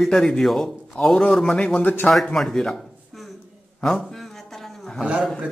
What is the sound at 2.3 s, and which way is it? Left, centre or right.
Speech, centre.